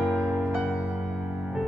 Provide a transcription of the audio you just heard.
(no speech)